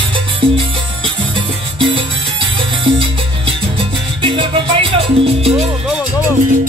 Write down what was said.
Díselo, compadrito. ¿Cómo?